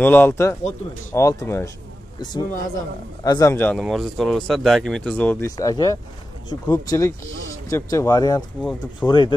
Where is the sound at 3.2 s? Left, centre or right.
Centre.